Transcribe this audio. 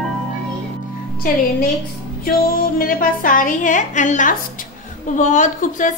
चलिए नेक्स्ट जो मेरे पास साड़ी है एंड लास्ट, वो बहुत खूबसूरत।